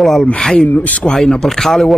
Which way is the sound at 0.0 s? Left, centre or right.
Centre.